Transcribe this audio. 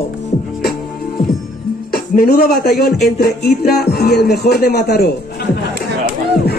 Menudo batallón entre Itra y el mejor de Mataró.